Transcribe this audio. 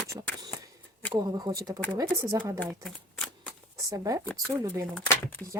точно. Кого ви хочете подивитися, загадайте себе і цю людину.